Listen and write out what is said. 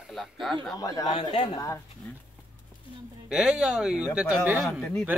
Las canas. La antena. Ella y usted también.